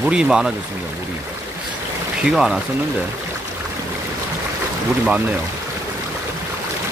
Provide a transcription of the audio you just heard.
물이 많아졌습니다. 물이. 비가 안 왔었는데 물이 많네요.